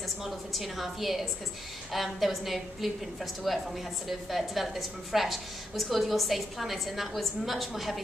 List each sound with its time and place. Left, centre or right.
0.2 s a woman's voice: centre